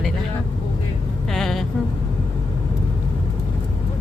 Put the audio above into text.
เลยนะ เออ